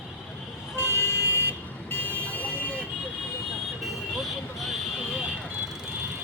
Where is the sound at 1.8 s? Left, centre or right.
Left.